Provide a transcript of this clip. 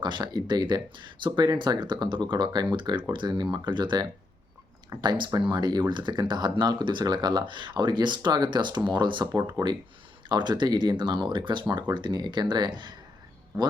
ಅವಕಾಶ ಇದ್ದೇ ಇದೆ. ಸೊ ಪೇರೆಂಟ್ಸ್ ಆಗಿರ್ತಕ್ಕಂಥವ್ರು ಕೂಡ ಕೈ ಮುಗಿದು ಕೇಳ್ಕೊಳ್ತಿದ್ದೀನಿ, ನಿಮ್ಮ ಮಕ್ಕಳ ಜೊತೆ ಟೈಮ್ ಸ್ಪೆಂಡ್ ಮಾಡಿ. ಈ ಉಳಿದಿರ್ತಕ್ಕಂಥ 14 ದಿವಸಗಳ ಕಾಲ ಅವ್ರಿಗೆ ಎಷ್ಟಾಗುತ್ತೆ ಅಷ್ಟು ಮಾರಲ್ ಸಪೋರ್ಟ್ ಕೊಡಿ, ಅವ್ರ ಜೊತೆ ಇರಿ ಅಂತ ನಾನು ರಿಕ್ವೆಸ್ಟ್ ಮಾಡ್ಕೊಳ್ತೀನಿ. ಏಕೆಂದರೆ.